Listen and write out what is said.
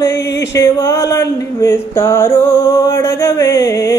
1000 శవాలన్నీ వేస్తారో అడగవే.